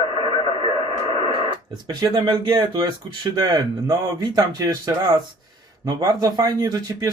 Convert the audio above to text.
SP7LG, tu SQ3DN. No, witam Cię jeszcze raz. No bardzo fajnie, że Cię